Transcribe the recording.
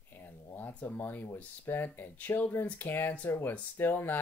And lots of money was spent, and children's cancer was still not